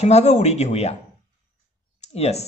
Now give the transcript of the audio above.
पाठीमागं उडी घेऊया. यस.